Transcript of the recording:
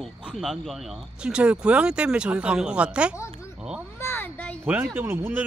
확 나는 줄 아냐? 지금 저 고양이 때문에 저기 간 거 같아? 어? 엄마, 나 고양이 때문에 못 내려.